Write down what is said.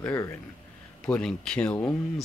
and put in kilns.